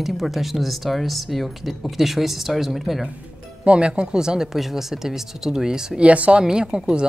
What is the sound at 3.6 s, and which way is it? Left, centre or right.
Speech, right.